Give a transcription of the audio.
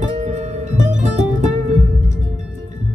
(no speech)